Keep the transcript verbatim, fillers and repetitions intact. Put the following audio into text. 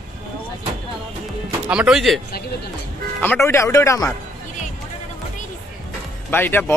আমারটা ওই যে, আমারটা ওইটা ওইটা ওইটা আমার। ভাই এটা।